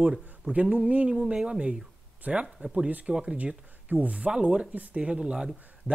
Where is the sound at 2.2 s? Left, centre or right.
Right.